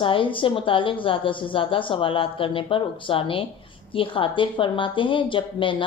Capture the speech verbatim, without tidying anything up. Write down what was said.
मसाइल से मुतालिक ज़्यादा से ज़्यादा सवालात करने पर उकसाने की खातिर फ़रमाते हैं, जब मैं।